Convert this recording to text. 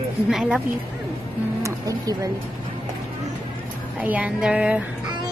I love you. Thank you, buddy. Ayan, they're